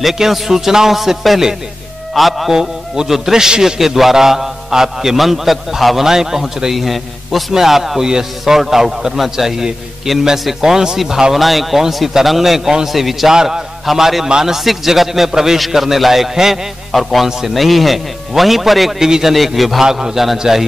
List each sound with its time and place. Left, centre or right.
0.0 s a man's voice: centre
13.3 s a man's voice: centre
13.8 s a man's voice: centre
18.9 s a man's voice: centre
19.3 s a man's voice: centre
19.8 s a man's voice: centre